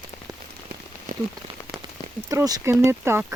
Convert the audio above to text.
Тут трошки не так.